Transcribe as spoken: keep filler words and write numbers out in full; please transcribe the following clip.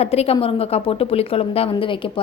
கத்திரிக்காய் முருங்கைக்காய் போட்டு புளிக்குழம்பு தான் வந்து வைக்க போகிறேன்.